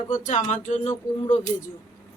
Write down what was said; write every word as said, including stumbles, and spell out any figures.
করছে আমার জন্য কুমড়ো ভেজো।